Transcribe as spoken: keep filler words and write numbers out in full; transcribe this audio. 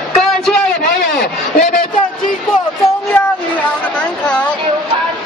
各位亲爱的朋友，我们正经过中央银行的门口。